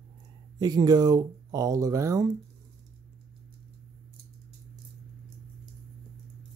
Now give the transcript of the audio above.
It can go all around.